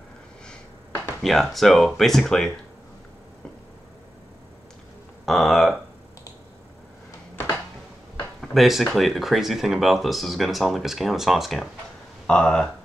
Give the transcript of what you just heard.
Yeah, so basically, the crazy thing about this is going to sound like a scam. It's not a scam.